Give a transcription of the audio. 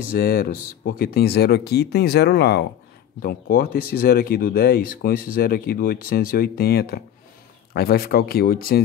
Zeros, porque tem zero aqui e tem zero lá, ó. Então, corta esse zero aqui do 10 com esse zero aqui do 880. Aí vai ficar o quê?